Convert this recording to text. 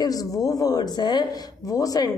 वो वर्ड्स हैं, वो।